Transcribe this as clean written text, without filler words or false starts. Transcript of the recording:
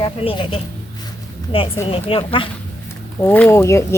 เท่านี้แหละเด้ ได้สำเร็จพี่น้องปะ โอ้เยอะแยะ